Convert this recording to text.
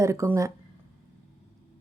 இருக்குங்க.